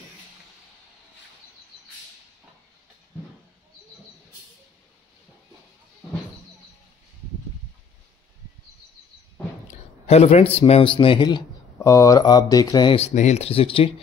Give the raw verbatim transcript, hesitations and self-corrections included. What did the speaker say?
Hello friends, मैं हूं स्नेहिल और आप देख रहे हैं स्नेहिल थ्री सिक्सटी।